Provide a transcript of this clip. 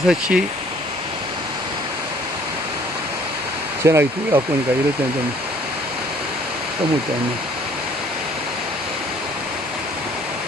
5시 전화기 두 개 갖고 오니까 이럴 때는 좀 너무 때문에.